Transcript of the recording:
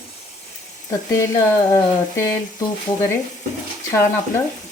तर तेल, तूप वगैरे छान आपलं.